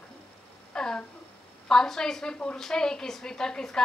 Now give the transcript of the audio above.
500 ईस्वी पूर्व से 1 ईस्वी तक इसका।